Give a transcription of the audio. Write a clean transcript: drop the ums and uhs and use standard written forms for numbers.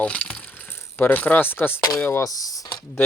Перекраска стоїла.